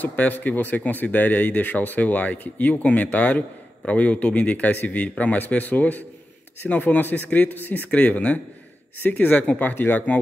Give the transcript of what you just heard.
Peço que você considere aí deixar o seu like e o comentário para o YouTube indicar esse vídeo para mais pessoas. Se não for nosso inscrito, se inscreva, né? Se quiser compartilhar com